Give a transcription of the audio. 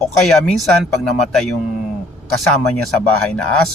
O kaya minsan pag namatay yung kasama niya sa bahay na aso,